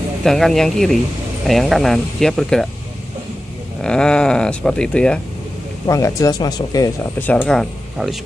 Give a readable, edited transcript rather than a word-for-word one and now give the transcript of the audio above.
Sedangkan yang kiri, nah yang kanan dia bergerak. Nah, seperti itu ya. Wah, nggak jelas mas. Oke, saya besarkan kali.